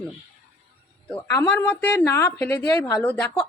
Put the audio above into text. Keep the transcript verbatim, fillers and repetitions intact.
তো আমার মতে না ফেলে দেওয়াই ভালো। দেখো।